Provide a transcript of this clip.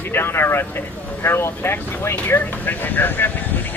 Down our parallel taxiway here, aircraft, including.